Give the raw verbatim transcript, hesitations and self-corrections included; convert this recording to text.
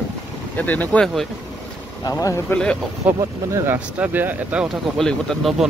ইয়াত এনেকুৱাই হয়। আমাৰ সেইফালে অসমত মানে ৰাস্তা বেয়া, এটা কথা ক'ব লাগিব, তাত নবনায়।